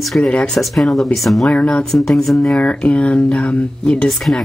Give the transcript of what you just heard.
Screw that access panel, there'll be some wire nuts and things in there, and you disconnect.